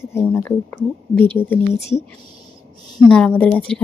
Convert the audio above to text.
তাই ওনাকেও একটু ভিডিওতে নিয়েছি। আর আমাদের গাছের।